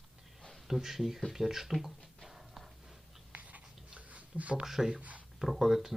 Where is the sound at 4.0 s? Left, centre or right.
Right.